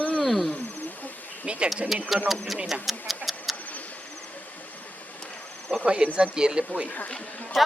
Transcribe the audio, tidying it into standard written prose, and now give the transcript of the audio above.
มีจักชนิดก็นกอยู่นี่นะ โอ้ย ข้อยเห็นชัดเจนเลยปุ้ย